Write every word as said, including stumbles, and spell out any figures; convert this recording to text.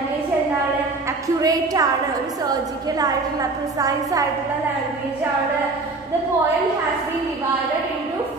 Language എന്താണ്? Accurate ആണ്, ഒരു സർജിക്കൽ ആയിട്ടുള്ള പ്രിസൈസ് ആയിട്ടുള്ള ലാംഗ്വേജ് ആണ്. The poem has been divided into